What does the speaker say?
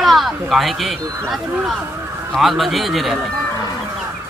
काहे के? कहाँ से बजे बजे रहते?